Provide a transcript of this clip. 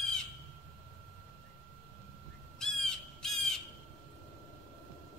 (no speech)